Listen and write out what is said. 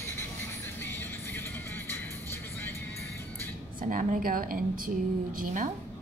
So now I'm going to go into Gmail.